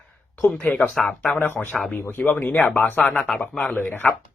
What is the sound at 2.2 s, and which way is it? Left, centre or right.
Speech, left.